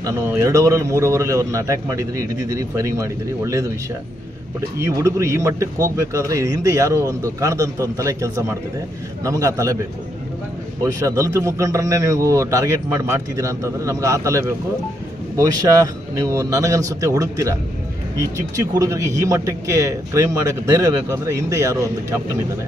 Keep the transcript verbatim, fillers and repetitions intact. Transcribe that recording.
ನಾನು ಎರಡು ಅವರಲ್ಲಿ ಮೂರು ಅವರಲ್ಲಿ ಅವ್ರನ್ನ ಅಟ್ಯಾಕ್ ಮಾಡಿದಿರಿ, ಹಿಡಿದಿದ್ದೀರಿ, ಫೈರಿಂಗ್ ಮಾಡಿದಿರಿ, ಒಳ್ಳೆಯದು ವಿಷಯ. ಬಟ್ ಈ ಹುಡುಗರು ಈ ಮಟ್ಟಕ್ಕೆ ಹೋಗಬೇಕಾದ್ರೆ ಹಿಂದೆ ಯಾರೋ ಒಂದು ಕಾಣದಂಥ ಒಂದು ತಲೆ ಕೆಲಸ ಮಾಡ್ತಿದೆ, ನಮ್ಗೆ ಆ ತಲೆ ಬೇಕು. ಬಹುಶಃ ದಲಿತ ಮುಖಂಡರನ್ನೇ ನೀವು ಟಾರ್ಗೆಟ್ ಮಾಡಿ ಮಾಡ್ತಿದ್ದೀರಾ ಅಂತಂದರೆ ನಮ್ಗೆ ಆ ತಲೆ ಬೇಕು. ಬಹುಶಃ ನೀವು ನನಗನ್ಸುತ್ತೆ ಹುಡುಕ್ತೀರಾ, ಈ ಚಿಕ್ಕ ಚಿಕ್ಕ ಹುಡುಗರಿಗೆ ಈ ಮಟ್ಟಕ್ಕೆ ಕ್ರೈಮ್ ಮಾಡೋಕ್ಕೆ ಧೈರ್ಯ ಬೇಕು ಅಂದರೆ ಹಿಂದೆ ಯಾರೋ ಒಂದು ಕ್ಯಾಪ್ಟನ್ ಇದ್ದಾನೆ.